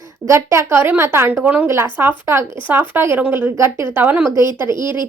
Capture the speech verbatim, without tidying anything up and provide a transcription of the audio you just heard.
ಗಟ್ಟಿ ಆಕಾವ್ರಿ ಮತ್ತು ಅಂಟ್ಕೊಳಂಗಿಲ್ಲ, ಸಾಫ್ಟಾಗಿ ಸಾಫ್ಟಾಗಿ ಇರೋಂಗಿಲ್ಲ ರೀ, ಗಟ್ಟಿ ಇರ್ತಾವ ನಮಗೆ ಈ ಥರ ಈ ರೀತಿ.